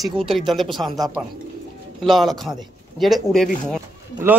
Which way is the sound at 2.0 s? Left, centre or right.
Centre.